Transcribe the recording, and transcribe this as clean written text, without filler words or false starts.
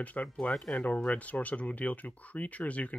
That black and or red sources will deal to creatures you